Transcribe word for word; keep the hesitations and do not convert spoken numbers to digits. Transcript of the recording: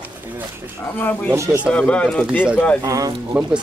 Aman Brigitte, papa, nou te pale. Ban m.